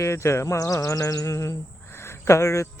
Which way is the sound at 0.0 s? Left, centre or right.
Left.